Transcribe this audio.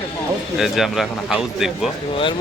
এই যে আমরা এখন হাউস দেখব।